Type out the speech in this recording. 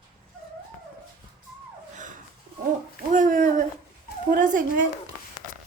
왜? 보라색 왜?